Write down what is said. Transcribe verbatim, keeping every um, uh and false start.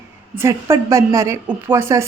झटपट बनणारे उपवासा.